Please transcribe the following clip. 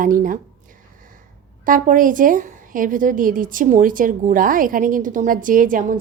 না। তারপরে এই যে এর ভেতরে দিয়ে দিচ্ছি মরিচের গুঁড়া। এখানে কিন্তু তোমরা যে যেমন